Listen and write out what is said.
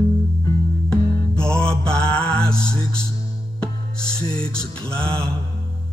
Boy, by 6 o'clock.